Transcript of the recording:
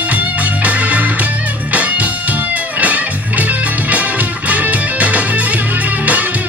(no speech)